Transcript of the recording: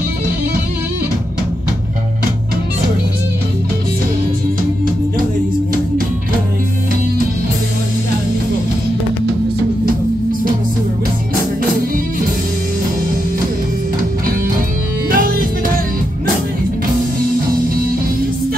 Sewer person, sewer person. You know that he's been hurt. You know that he's been hurt. Everyone's got an eagle. Yeah, the sewer people. It's from the sewer, wish he never knew it. Sewer person. You know that he's been hurt. You know that he's been hurt.